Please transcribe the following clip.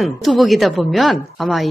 노트북이다 보면 아마.